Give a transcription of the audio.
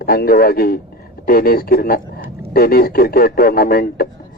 ಅಂಗವಾಗಿ tennis cricket tournament.